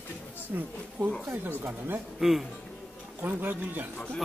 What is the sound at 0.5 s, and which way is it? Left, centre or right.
Speech, right.